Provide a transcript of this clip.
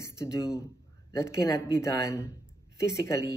To do that cannot be done physically.